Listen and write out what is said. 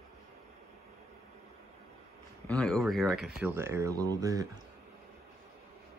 And like over here, I can feel the air a little bit.